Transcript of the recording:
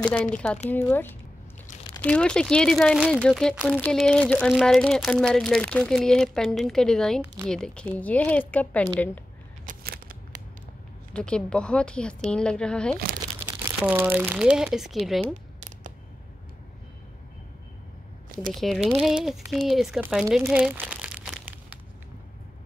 Design दिखाती हूँ viewers. Viewers, एक ये डिज़ाइन है जो कि उनके लिए है जो अनमैरिड है, अनमैरिड लड़कियों के लिए है। पेंडेंट का डिज़ाइन ये देखिए, ये है इसका पेंडेंट जो कि बहुत ही हसीन लग रहा है। और ये है इसकी रिंग, ये देखिए रिंग है ये इसकी, ये इसका पेंडेंट है।